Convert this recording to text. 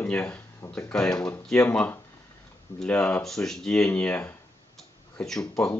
Вот такая вот тема для обсуждения. Хочу поглубже.